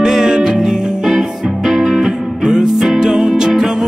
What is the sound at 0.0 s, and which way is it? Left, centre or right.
Music, centre.